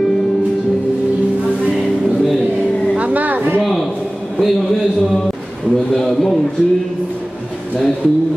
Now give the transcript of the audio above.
阿门。阿门。好不好？跟你旁边说，我们的梦之来读。